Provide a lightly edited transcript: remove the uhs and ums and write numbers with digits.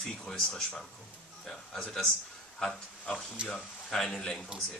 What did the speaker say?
Viel größere Schwankungen. Ja, also das hat auch hier keine Lenkungseffekte.